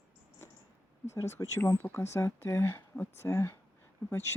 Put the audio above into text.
Зараз хочу вам показати оце. Ви бачите,